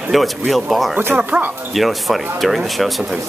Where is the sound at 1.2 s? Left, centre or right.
Right.